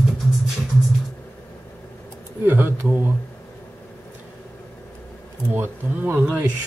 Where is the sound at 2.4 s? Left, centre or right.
Right.